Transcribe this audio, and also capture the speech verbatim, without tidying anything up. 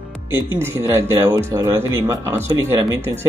El índice general de la Bolsa de Valores de Lima avanzó ligeramente en